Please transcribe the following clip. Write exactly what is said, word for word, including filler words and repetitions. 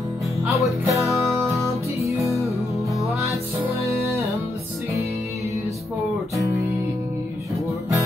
I would come to you. I'd swim the seas for to ease your